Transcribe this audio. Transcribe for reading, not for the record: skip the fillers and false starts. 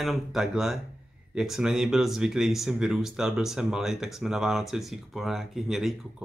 Jenom takhle, jak jsem na něj byl zvyklý, když jsem vyrůstal, byl jsem malý, tak jsme na Vánoce vždycky kupovali nějaký hnědý kokos.